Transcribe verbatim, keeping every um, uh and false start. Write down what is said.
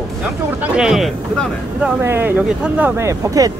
양쪽으로 당긴 예, 예. 그 다음에 그 다음에 여기 탄 다음에 버켓.